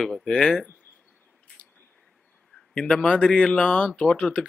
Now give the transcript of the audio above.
இந்த மாதிரியெல்லாம் தோற்றத்துக்கு.